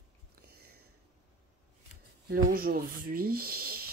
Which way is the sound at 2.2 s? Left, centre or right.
Right.